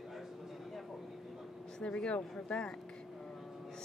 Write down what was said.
So there we go, we're back.